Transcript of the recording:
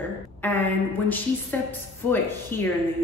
And when she steps foot here in the